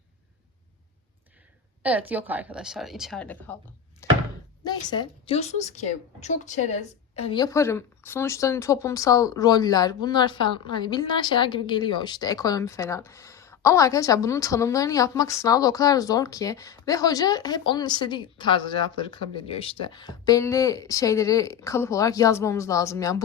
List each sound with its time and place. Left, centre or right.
1.8 s speech: centre
4.0 s thunk: centre
4.6 s a woman's voice: centre